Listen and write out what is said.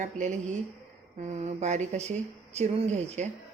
आपल्याला ही बारीक अशी चिरून घ्यायची आहे.